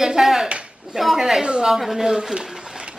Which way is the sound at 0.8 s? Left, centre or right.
Centre.